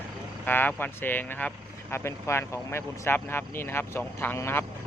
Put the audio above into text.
ครับควานแสงนะครับเป็นควานของแม่บุญทรัพย์นะครับนี่นะครับสองถังนะครับ